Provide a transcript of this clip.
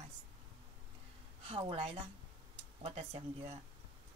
後來呢，我的小女兒。